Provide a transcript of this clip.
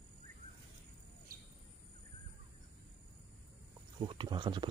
Dimakan sobat.